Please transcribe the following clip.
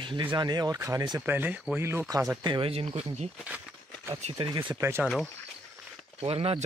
ले जाने और खाने से पहले वही लोग खा सकते हैं भाई जिनको इनकी अच्छी तरीके से पहचान हो, वरना।